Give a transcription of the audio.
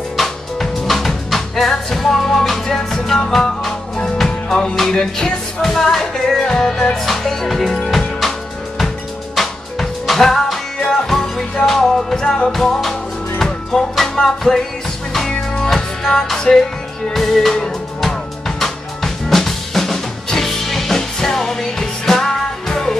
And tomorrow I'll be dancing on my own. I'll need a kiss for my hair that's aching. I'll be a hungry dog without a bone, hoping my place with you is not taken. Kiss me and tell me it's not over.